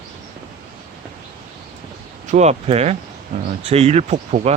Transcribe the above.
저 앞에 제1폭포가.